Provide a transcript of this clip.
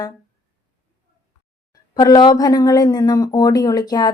പ്രലോഭനങ്ങളിൽ നിന്നും ഓടിയൊളിക്കാതെ.